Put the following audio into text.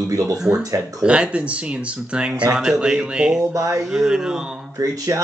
Beetle before Ted Kord. I've been seeing some things on it lately. Pull by you. I know. Great job.